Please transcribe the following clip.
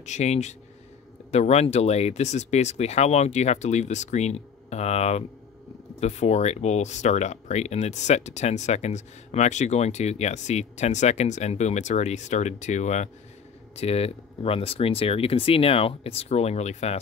Change the run delay. This is basically how long do you have to leave the screen before it will start up, right? And it's set to 10 seconds. I'm actually going to, yeah, see 10 seconds, and boom, it's already started to run the screensaver. You can see now it's scrolling really fast.